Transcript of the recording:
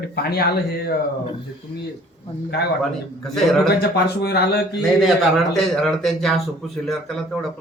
पाणी आलं हे म्हणजे तुम्ही काय वाटतं? पाणी कसं आहे, निवडणुकांच्या पार्श्वभूमीवर आलं की? नाही, आता रडत्यांचे आसू पुसल्यावर त्याला तेवढा.